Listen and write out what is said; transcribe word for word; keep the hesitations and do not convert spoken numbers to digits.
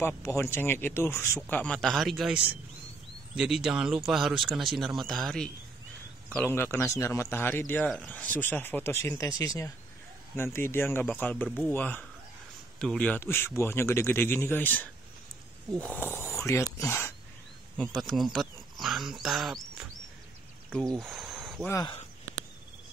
Pohon cengek itu suka matahari guys. Jadi jangan lupa harus kena sinar matahari. Kalau nggak kena sinar matahari dia susah fotosintesisnya. Nanti dia nggak bakal berbuah. Tuh lihat, wih buahnya gede-gede gini guys. Uh, lihat, ngumpet-ngumpet, mantap. Tuh, wah.